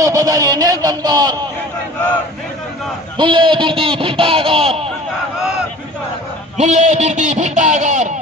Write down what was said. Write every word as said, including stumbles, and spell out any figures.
बजारी नियन्त्रण गर, मूल्य वृद्धि फिर्ता गर, मूल्य वृद्धि फिर्ता गर।